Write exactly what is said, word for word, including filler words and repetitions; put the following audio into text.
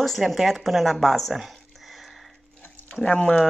Le-am tăiat până la bază. Le-am